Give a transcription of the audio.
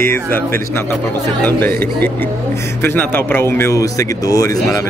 Feliz Natal pra você também. Feliz Natal para os meus seguidores maravilhosos.